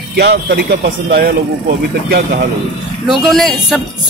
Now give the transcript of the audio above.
क्या तरीका पसंद आया लोगों को, अभी तक क्या कहा लोगों ने? लोगों ने सब।